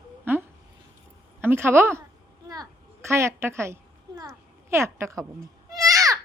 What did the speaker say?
হ্যাঁ, আমি খাবো? না। খাই, একটা খাই। না। এই একটা খাবো আমি।